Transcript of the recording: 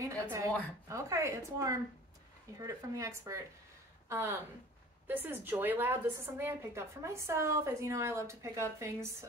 It's warm. Okay, it's warm. You heard it from the expert. This is JoyLab. This is something I picked up for myself. As you know, I love to pick up things.